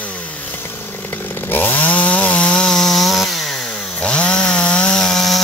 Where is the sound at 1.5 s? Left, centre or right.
Left.